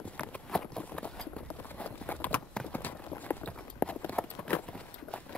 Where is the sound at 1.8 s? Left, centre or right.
Left.